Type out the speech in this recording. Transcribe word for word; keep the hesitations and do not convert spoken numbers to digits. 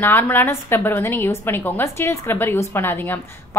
நார்மலான ஸ்க்ரப்பர் வந்து நீங்கள் யூஸ் பண்ணிக்கோங்க, steel scrubber use பண்ணாதீங்க.